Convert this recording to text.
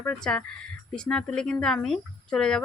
তারপর চা বিছানা তুলে কিন্তু আমি চলে যাব।